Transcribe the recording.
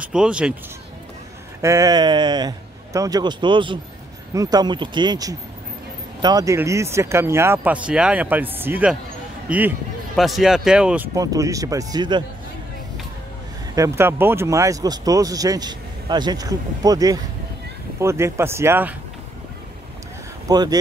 Gostoso, gente. Tá um dia gostoso, não tá muito quente. Tá uma delícia caminhar, passear em Aparecida e passear até os pontos turísticos de Aparecida. Tá bom demais, gostoso, gente. A gente poder passear, poder.